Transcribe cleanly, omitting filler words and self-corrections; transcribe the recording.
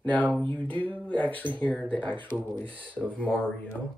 Now, you do actually hear the actual voice of Mario.